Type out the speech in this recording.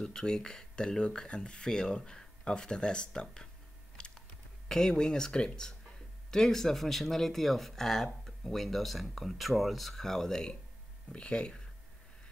To tweak the look and feel of the desktop. KWin scripts tweaks the functionality of app windows and controls how they behave.